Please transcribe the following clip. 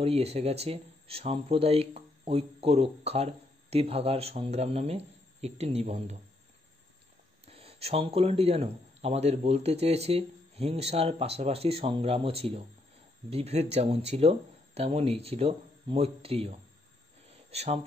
এসে গেছে সাম্প্রদায়িক ঐক্য রক্ষার তেভাগার সংগ্রাম নামে একটি নিবন্ধ। সংকলনটি যেন আমাদের বলতে চেয়েছে, হিংসার পাশাপাশি সংগ্রামও ছিল, বিভেদ যেমন ছিল তেমনই ছিল মৈত্রীয়।